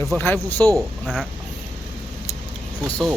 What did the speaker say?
เป็นเฟืองท้ายฟูโซ่นะฮะ ฟูโซ่